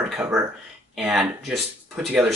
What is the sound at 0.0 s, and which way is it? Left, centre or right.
Speech, centre.